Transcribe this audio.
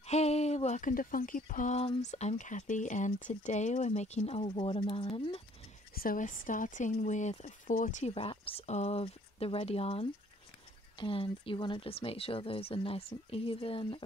Hey, welcome to Funky Poms. I'm Kathy and today we're making a watermelon. So we're starting with 40 wraps of the red yarn, and you want to just make sure those are nice and even.